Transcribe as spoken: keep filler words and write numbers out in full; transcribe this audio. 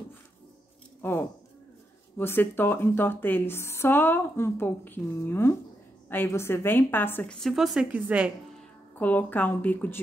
Ó, você entorta ele só um pouquinho, aí você vem e passa aqui. Se você quiser colocar um bico de